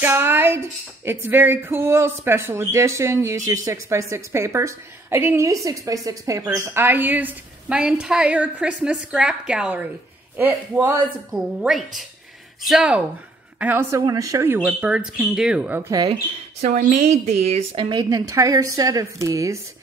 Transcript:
guide. It's very cool, special edition. Use your 6x6 papers. I didn't use 6x6 papers. I used my entire Christmas scrap gallery. It was great. So I also want to show you what birds can do, okay? So I made these. I made an entire set of these.